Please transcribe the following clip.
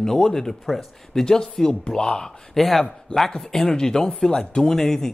Know they're depressed. They just feel blah. They have lack of energy, don't feel like doing anything.